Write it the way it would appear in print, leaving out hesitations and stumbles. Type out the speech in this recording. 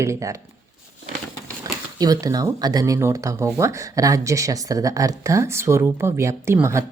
ಹೇಳಿದ್ದಾರೆ. ಇವತ್ತು ನಾವು ಅದನ್ನೇ ನೋಡ್ತಾ ಹೋಗುವ. ರಾಜ್ಯಶಾಸ್ತ್ರದ ಅರ್ಥ, ಸ್ವರೂಪ, ವ್ಯಾಪ್ತಿ, ಮಹತ್ವ.